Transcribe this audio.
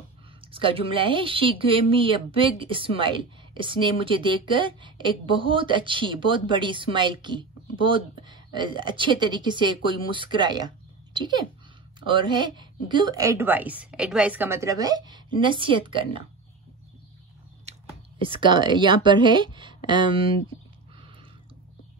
इसका जुमला है, She gave me a big smile। इसने मुझे देखकर एक बहुत अच्छी, बहुत बड़ी स्माइल की, बहुत अच्छे तरीके से कोई मुस्कुराया, ठीक है। और है give advice. Advice का मतलब है नसीहत करना। इसका यहाँ पर है।